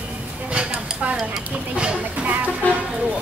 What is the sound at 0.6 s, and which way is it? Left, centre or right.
Speech, right.